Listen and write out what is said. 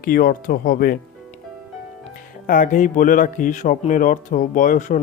কি অর্থ হবে। আগেই বলে রাখি, স্বপ্নের অর্থ বয়স ও।